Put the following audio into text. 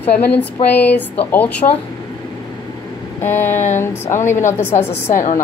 Feminine sprays, the Ultra. And I don't even know if this has a scent or not.